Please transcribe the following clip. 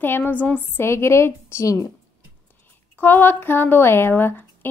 Temos um segredinho. Colocando ela